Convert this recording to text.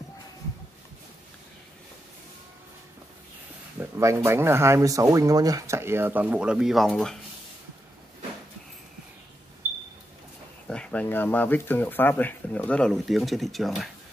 Vành bánh là 26 inch các bác nhé, chạy toàn bộ là bi vòng rồi. Đây, vành Mavic thương hiệu Pháp đây, thương hiệu rất là nổi tiếng trên thị trường này.